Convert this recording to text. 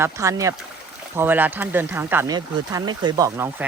ครับท่านเนี่ย พอเวลาท่านเดินทางกลับเนี่ยคือท่านไม่เคยบอกน้องแฟ